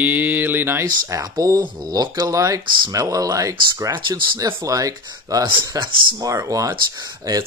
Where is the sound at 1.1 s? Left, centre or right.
Right.